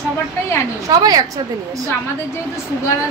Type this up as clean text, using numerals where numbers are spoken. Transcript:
সবারটাই আনি, সবাই একসাথে নিয়ে আসে। কিন্তু আমাদের যেহেতু সুগার।